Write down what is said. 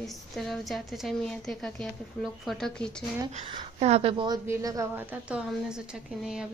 इस तरफ जाते टाइम यह देखा कि यहाँ पे लोग फोटो खींच रहे हैं, यहाँ पे बहुत भीड़ लगा हुआ था, तो हमने सोचा कि नहीं, अभी।